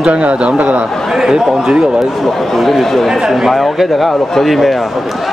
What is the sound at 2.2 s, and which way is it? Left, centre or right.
Speech, centre.